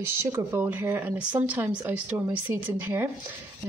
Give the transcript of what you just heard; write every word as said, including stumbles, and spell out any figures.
A sugar bowl here, and sometimes I store my seeds in here.